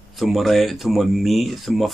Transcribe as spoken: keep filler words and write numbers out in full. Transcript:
ثم ري ثم مي ثم.